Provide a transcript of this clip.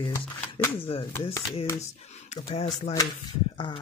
This is a past life.